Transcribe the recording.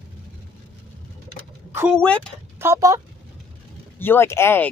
Cool Whip, Papa? You like egg.